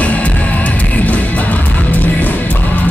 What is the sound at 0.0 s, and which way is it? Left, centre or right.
Music, left.